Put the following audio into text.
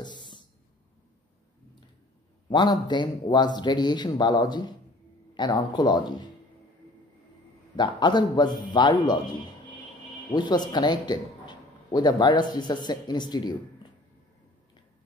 One of them was radiation biology and oncology. The other was virology, which was connected with the Virus Research Institute.